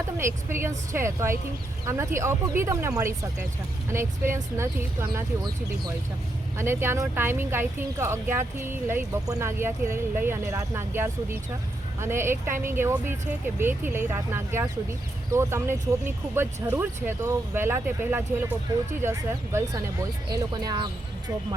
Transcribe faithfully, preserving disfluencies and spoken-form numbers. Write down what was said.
તમને એક્સપિરિયન્સ છે તો I think આમનાથી up બી તમને મળી શકે છે અને એક્સપિરિયન્સ નથી તો એમનાથી ઓછી બી હોય છે. અને ત્યાંનો timing I think અગિયારથી લઈ, બપોરના અગિયારથી લઈ લઈ અને રાતના અગિયાર સુધી છે. અને એક ટાઈમિંગ એવો બી છે કે બેથી લઈ રાતના અગિયાર સુધી. તો તમને જોબની ખૂબ જ જરૂર છે તો વહેલા તે પહેલાં જે લોકો પહોંચી જશે, ગર્લ્સ અને બોયઝ, એ લોકોને આ જોબ.